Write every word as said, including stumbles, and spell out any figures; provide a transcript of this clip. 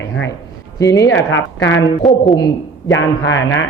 ให้ ทีนี้อะครับการควบคุมยานพาหนะ